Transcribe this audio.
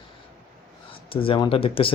তো যেমনটা দেখতেছেন।